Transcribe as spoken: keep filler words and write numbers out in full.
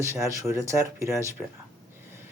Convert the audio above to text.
আর স্বৈরাচার ফিরে আসবে না।